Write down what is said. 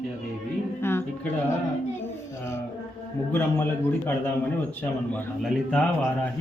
దేవి ఇక్కడ ముగ్గురమ్మల గుడి కడదామని వచ్చామన్నమాట. లలిత, వారాహి,